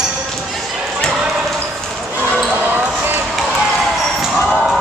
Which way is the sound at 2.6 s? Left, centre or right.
Right.